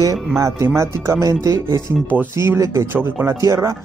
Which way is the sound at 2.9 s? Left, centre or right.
Right.